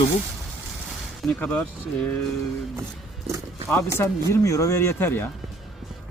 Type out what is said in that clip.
Bu. Ne kadar? Abi sen 20 euro ver yeter ya.